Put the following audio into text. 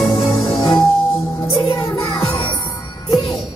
(no speech)